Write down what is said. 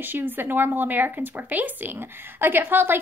Issues that normal Americans were facing. Like, it felt like